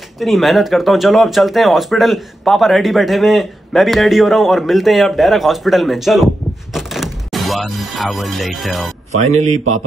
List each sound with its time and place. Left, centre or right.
0.2 s speech: centre
9.3 s a man's voice: right